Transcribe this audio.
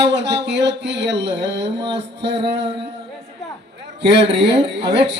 ಅಂತ ಕೇಳ್ತೀಯಲ್ಲ ಮಾಸ್ತರ. ಕೇಳ್ರಿ ಅವೇ.